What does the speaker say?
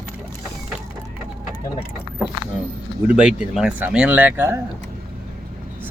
గుడి బయట మనకి సమయం లేక.